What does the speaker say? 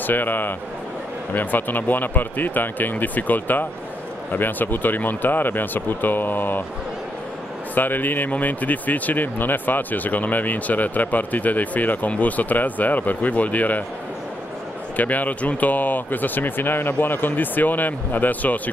Sera abbiamo fatto una buona partita anche in difficoltà, abbiamo saputo rimontare, abbiamo saputo stare lì nei momenti difficili. Non è facile secondo me vincere tre partite di fila con Busto 3-0, per cui vuol dire che abbiamo raggiunto questa semifinale in una buona condizione. Adesso si